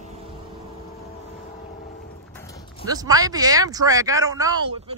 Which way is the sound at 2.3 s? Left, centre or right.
Centre.